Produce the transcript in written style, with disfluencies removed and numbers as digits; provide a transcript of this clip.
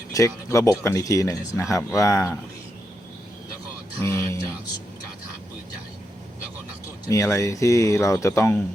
เช็คระบบกันอีกทีหนึ่งนะครับว่า มีอะไรที่เราจะต้อง